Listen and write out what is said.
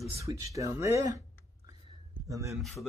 There's a switch down there, and then for